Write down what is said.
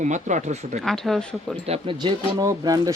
মাত্র 1800 টাকা। 1800 করে। এটা আপনি যে কোনো ব্র্যান্ডের।